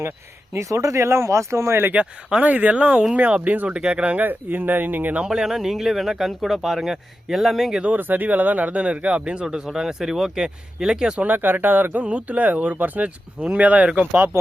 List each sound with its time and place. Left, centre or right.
0.5 s speech: right
2.4 s speech: right
3.8 s speech: right
4.3 s speech: right
5.2 s speech: centre
7.9 s speech: right; by 11.2 s centre
11.3 s speech: right